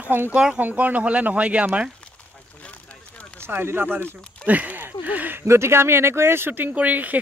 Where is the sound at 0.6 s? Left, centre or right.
Right.